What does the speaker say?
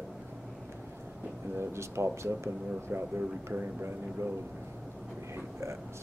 And then it just pops up and we're out there repairing a brand new road. We hate that.